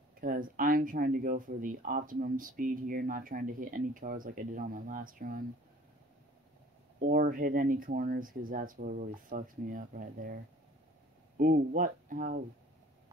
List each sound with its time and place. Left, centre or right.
0.2 s speech: right
7.0 s speech: right